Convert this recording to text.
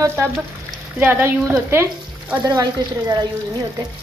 तब ज़्यादा यूज़ होते हैं, अदरवाइज़ तो इतने ज़्यादा यूज़ नहीं होते।